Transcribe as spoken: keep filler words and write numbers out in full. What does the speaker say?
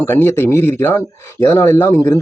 கண்ணியத்தை மீறி இருக்கிறான், எதனாலெல்லாம் இங்கிருந்து.